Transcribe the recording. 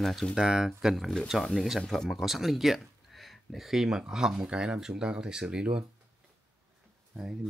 Là chúng ta cần phải lựa chọn những cái sản phẩm mà có sẵn linh kiện để khi mà có hỏng một cái là chúng ta có thể xử lý luôn. Đấy.